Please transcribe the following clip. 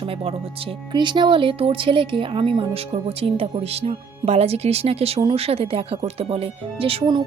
সময় বড় হচ্ছে। কৃষ্ণা বলে, তোর ছেলেকে আমি মানুষ করব, চিন্তা করিস না। বালাজি কৃষ্ণাকে সোনুর সাথে দেখা করতে বলে যে সোনু।